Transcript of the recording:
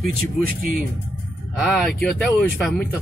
Pitbulls que eu até hoje faz muita